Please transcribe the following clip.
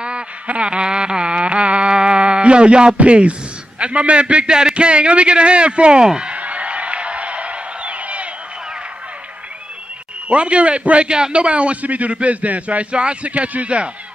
Yo, y'all peace. That's my man Big Daddy Kane. Let me get a hand for him. Well, I'm getting ready to break out. Nobody wants to see me do the biz dance, right? So I should catch you out.